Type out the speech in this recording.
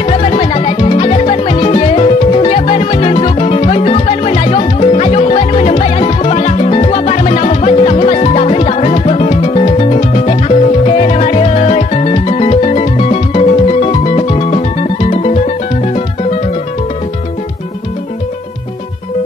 (no speech)